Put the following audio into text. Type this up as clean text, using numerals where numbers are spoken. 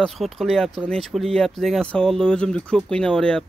Расход qilyapti, necha pul yeyapti degan savollar o'zimni ko'p qiynab.